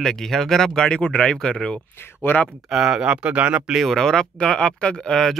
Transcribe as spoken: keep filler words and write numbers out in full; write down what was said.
लगी है। अगर आप गाड़ी को ड्राइव कर रहे हो और आप आ, आपका गाना प्ले हो रहा है और आप आपका जो।